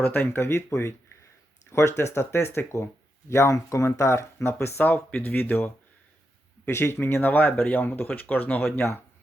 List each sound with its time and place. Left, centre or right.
0.0 s speech: left
4.8 s speech: left
6.7 s speech: left